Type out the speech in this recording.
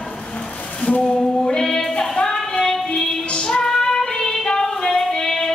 Gure gainetik sarri dauden.